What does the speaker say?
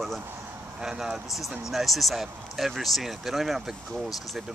Portland, and this is the nicest I have ever seen it. They don't even have the goals because they've been